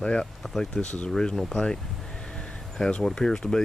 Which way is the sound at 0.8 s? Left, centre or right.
Left.